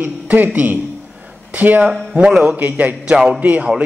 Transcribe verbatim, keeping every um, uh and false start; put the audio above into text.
Thứ tỷ thia mua lời cái chạy trào đi họ.